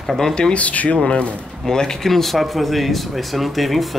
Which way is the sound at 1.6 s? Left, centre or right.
Centre.